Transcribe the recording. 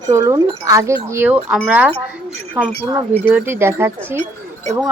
চলুন আগে গিয়েও আমরা সম্পূর্ণ ভিডিওটি দেখাচ্ছি এবং।